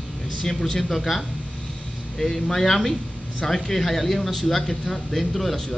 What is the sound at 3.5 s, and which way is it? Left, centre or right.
Speech, centre.